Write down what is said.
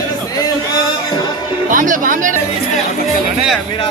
Pamphlet.